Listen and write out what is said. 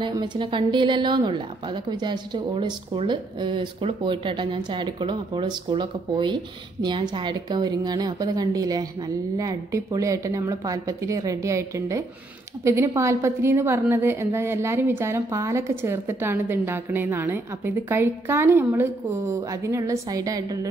ഉമ്മച്ചിനെ കണ്ടില്ലല്ലോ എന്നുള്ള. അപ്പോൾ അതൊക്കെ വിചാരിച്ചിട്ട് ഓള് സ്കൂളിൽ പോയിട്ടാ ഞാൻ ചായ എടുക്കുള്ളൂ. അപ്പോൾ ഓള് സ്കൂളൊക്കെ പോയി, ഞാൻ ചായ എടുക്കാൻ ഒരുങ്ങാണ്. അപ്പോൾ അത് കണ്ടില്ലേ, നല്ല അടിപൊളിയായിട്ട് നമ്മൾ പാൽപ്പത്തിരി റെഡി ആയിട്ടുണ്ട്. അപ്പോൾ ഇതിന് പാൽപ്പത്തിരി എന്ന് പറഞ്ഞത് എന്താ, എല്ലാവരും വിചാരം പാലൊക്കെ ചേർത്തിട്ടാണ് ഇത് ഉണ്ടാക്കണേന്നാണ്. അപ്പോൾ ഇത് കഴിക്കാൻ നമ്മൾ അതിനുള്ള സൈഡായിട്ടുള്ള.